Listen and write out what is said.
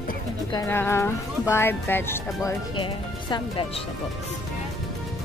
I'm gonna buy vegetable here. Some vegetables.